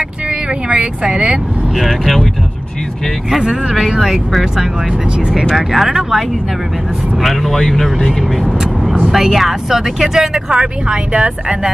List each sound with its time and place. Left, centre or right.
0.7 s speech: right
1.9 s speech: centre
3.3 s speech: right
5.7 s speech: centre
7.2 s speech: centre
9.1 s speech: centre
10.5 s speech: right